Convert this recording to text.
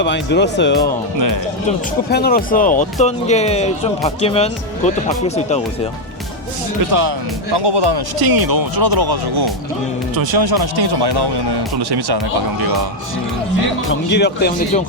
많이 늘었어요. 네. 좀 축구 팬으로서 어떤 게 좀 바뀌면 그것도 바뀔 수 있다고 보세요? 일단 딴 거보다는 슈팅이 너무 줄어들어가지고 좀 시원시원한 슈팅이 좀 많이 나오면은 좀 더 재밌지 않을까, 경기가. 경기력 때문에 좀.